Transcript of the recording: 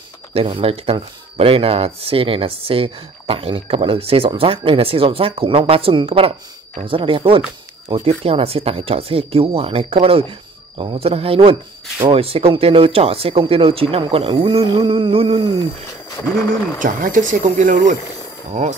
Đây là máy bay trực thăng. Và đây là xe này là xe tải này các bạn ơi, xe dọn rác, đây là xe dọn rác khủng long ba sừng các bạn ạ. Đó, rất là đẹp luôn. Rồi tiếp theo là xe tải chở xe cứu hỏa này các bạn ơi. Đó, rất là hay luôn. Rồi xe container chở xe container 95 con ạ. Chở hai chiếc xe container luôn. Đó.